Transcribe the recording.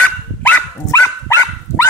(no speech)